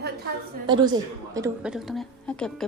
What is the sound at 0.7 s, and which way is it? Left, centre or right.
A woman's voice, centre.